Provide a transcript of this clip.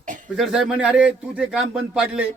पिचड साहेब म्हणे, अरे तू ते काम बंद पाडले.